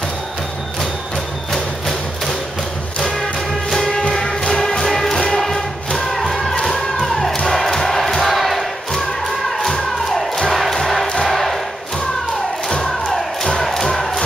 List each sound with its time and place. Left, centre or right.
1.5 s music: centre
4.1 s music: centre
6.6 s thump: centre
7.4 s music: centre
8.4 s battle cry: centre
9.7 s thump: centre
10.5 s music: centre
11.2 s crowd: centre
12.7 s crowd: centre
13.6 s music: centre